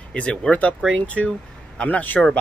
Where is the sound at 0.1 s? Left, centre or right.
Centre.